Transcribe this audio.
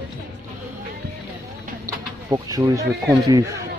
Bok choys with corned beef.